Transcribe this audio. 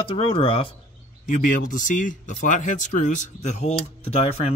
The rotor off, you'll be able to see the flathead screws that hold the diaphragm.